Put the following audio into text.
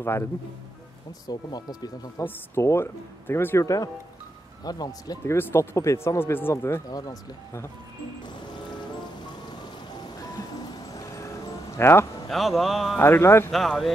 Verden. Han står på maten og spiser den samtidig. Han står. Tenk om vi skulle gjort det, ja. Det har vært vanskelig. Tenk om vi stått på pizzaen og spist den samtidig. Det har vært vanskelig. Ja. Ja, da Er du klar? Da er vi.